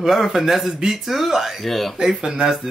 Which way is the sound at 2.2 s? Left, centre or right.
Centre.